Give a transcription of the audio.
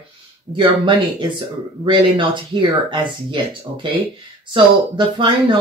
your money is really not here as yet, okay? So the final